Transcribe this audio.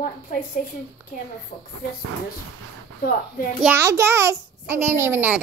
Want PlayStation camera for Christmas. So then Yeah, it does. I didn't even know that.